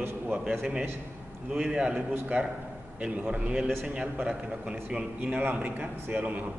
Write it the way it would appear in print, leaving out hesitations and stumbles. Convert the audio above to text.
UAP AC Mesh, lo ideal es buscar el mejor nivel de señal para que la conexión inalámbrica sea lo mejor.